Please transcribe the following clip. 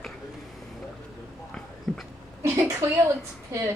Cleo looks pissed.